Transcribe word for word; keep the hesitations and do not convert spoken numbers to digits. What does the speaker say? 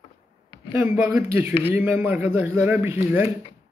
Hem vakit geçireyim hem arkadaşlara bir şeyler.